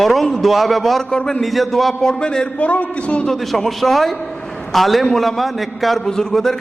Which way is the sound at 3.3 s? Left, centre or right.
Centre.